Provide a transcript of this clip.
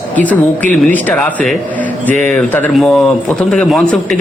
কিছু উকিল মিনিস্টার আছে যে তাদের প্রথম থেকে মঞ্চ।